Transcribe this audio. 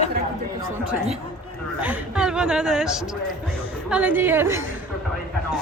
Traki tylko w Słomczynie. Albo na deszcz. Ale nie jeden.